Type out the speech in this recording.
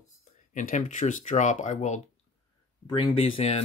and temperatures drop, I will bring these in.